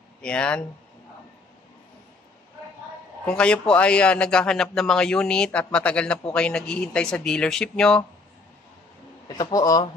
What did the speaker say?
Yan. Kung kayo po ay naghahanap ng mga unit at matagal na po kayo naghihintay sa dealership nyo, ito po oh.